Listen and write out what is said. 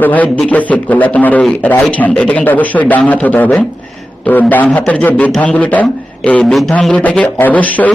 প্রবাহের দিকে সেট করলা তোমার এই রাইট হ্যান্ড, এটা কিন্তু অবশ্যই ডান হাত হতে হবে। তো ডান হাতের যে বৃদ্ধাঙ্গুলিটা, এই বৃদ্ধাঙ্গুলিটাকে অবশ্যই